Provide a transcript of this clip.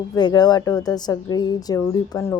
खूप वेगळं वाटत होतं. सगळी जेवढी पण.